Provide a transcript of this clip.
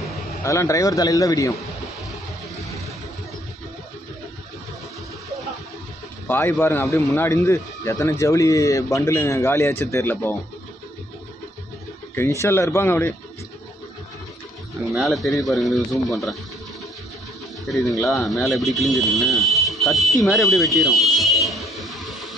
அதெல்லாம் டிரைவர் தலையில் தான் விடியும். பாய் பாருங்க, அப்படியே முன்னாடி இருந்து எத்தனை ஜவுளி பண்டில் காலியாச்சு தெரியல. பாவம் டென்ஷனில் இருப்பாங்க. அப்படியே அங்கே மேலே தெரியுது பாருங்க, ஜூம் பண்ணுறேன், தெரியுதுங்களா? மேலே எப்படி கிழிஞ்சிருக்குன்னு கத்தி மாதிரி அப்படியே வெட்டிடும்.